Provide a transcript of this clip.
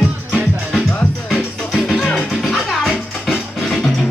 I got it.